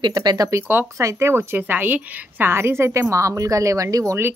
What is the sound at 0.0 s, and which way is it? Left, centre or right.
Speech, right.